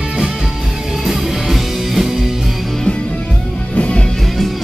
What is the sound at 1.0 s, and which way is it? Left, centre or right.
Music, centre.